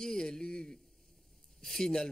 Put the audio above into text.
Elle eut finalement.